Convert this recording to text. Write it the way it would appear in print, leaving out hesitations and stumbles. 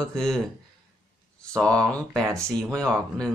ก็คือ 284หวยออก